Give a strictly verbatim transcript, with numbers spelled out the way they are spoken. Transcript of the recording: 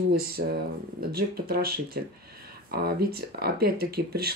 Джек-потрошитель. А ведь опять-таки пришло.